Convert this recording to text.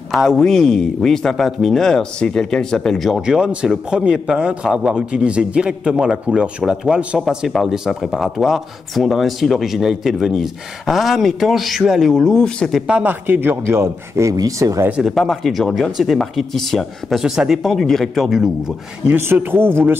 Ah oui, c'est un peintre mineur, c'est quelqu'un qui s'appelle Giorgione, c'est le premier peintre à avoir utilisé directement la couleur sur la toile sans passer par le dessin préparatoire, fondant ainsi l'originalité de Venise. Ah, mais quand je suis allé au Louvre, c'était pas marqué Giorgione. Eh oui, c'est vrai, c'était pas marqué Giorgione, c'était marqué Titien, parce que ça dépend du directeur du Louvre. Il se trouve, vous le